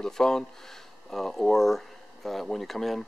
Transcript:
The phone or when you come in.